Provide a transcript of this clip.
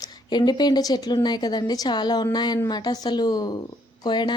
ఎండిపోయిన చెట్లు ఉన్నాయి కదండి, చాలా ఉన్నాయన్నమాట. అసలు కోయడానికి.